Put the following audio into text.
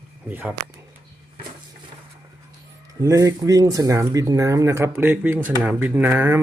นี่ครับ เลขวิ่งสนามบินน้ำนะครับ เลขวิ่งสนามบินน้ำ